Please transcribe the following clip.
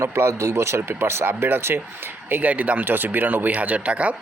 Plus 2 বছরের papers update আছে। এই গাড়িটির দাম হচ্ছে 92,000 টাকা।